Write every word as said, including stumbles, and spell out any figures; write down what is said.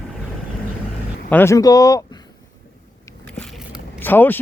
안녕하십니까. 사월.